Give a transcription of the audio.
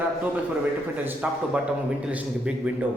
2x4 vitrified tiles, top to bottom ವೆಂಟಿಲೇಷನ್ಗೆ big window.